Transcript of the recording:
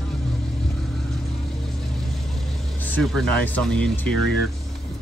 Super nice on the interior.